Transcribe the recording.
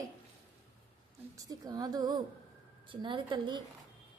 మంచిది కాదు చిన్నారి తల్లి.